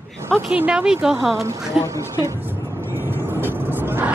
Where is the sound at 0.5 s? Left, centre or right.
Centre.